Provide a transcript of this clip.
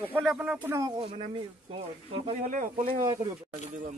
অকলে আপোনাৰ কোনো মানে আমি চৰকাৰী হ'লে অকলে সহায় কৰিব।